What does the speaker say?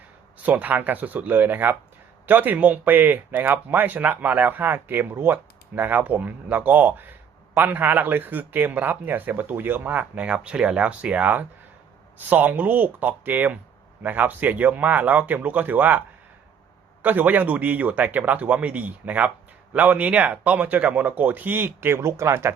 ส่วนทางกันสุดๆเลยนะครับ เจ้าถิ่นมงเปนะครับไม่ชนะมาแล้ว 5 เกมรวดนะครับผมแล้วก็ ปัญหาหลักเลยคือเกมรับเนี่ยเสียประตูเยอะมากนะครับ เฉลี่ยแล้วเสีย 2 ลูกต่อเกมนะครับ เสียเยอะมากแล้วก็เกมรุกก็ถือว่ายังดูดีอยู่แต่เกมรับถือว่าไม่ดีนะครับ แล้ววันนี้เนี่ยต้องมาเจอกับโมนาโกที่เกมรุกกำลังจัด